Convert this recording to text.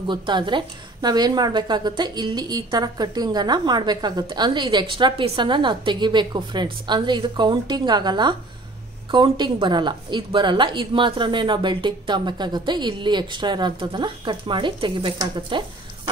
ಗೊತ್ತಾದರೆ ನಾವೇನು ಮಾಡಬೇಕಾಗುತ್ತೆ, ಇಲ್ಲಿ ಈ ಥರ ಕಟ್ಟಿಂಗನ್ನು ಮಾಡಬೇಕಾಗುತ್ತೆ. ಅಂದರೆ ಇದು ಎಕ್ಸ್ಟ್ರಾ ಪೀಸನ್ನು ನಾವು ತೆಗಿಬೇಕು ಫ್ರೆಂಡ್ಸ್. ಅಂದರೆ ಇದು ಕೌಂಟಿಂಗ್ ಆಗಲ್ಲ, ಕೌಂಟಿಂಗ್ ಬರಲ್ಲ, ಇದು ಬರಲ್ಲ, ಇದು ಮಾತ್ರನೇ ನಾವು ಬೆಲ್ಟಿಗೆ ತಗೊಬೇಕಾಗುತ್ತೆ. ಇಲ್ಲಿ ಎಕ್ಸ್ಟ್ರಾ ಇರೋಂಥದ್ದನ್ನು ಕಟ್ ಮಾಡಿ ತೆಗಿಬೇಕಾಗುತ್ತೆ.